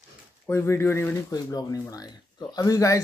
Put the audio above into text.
कोई वीडियो नहीं बनी, कोई ब्लॉग नहीं बनाए। तो अभी गाइस।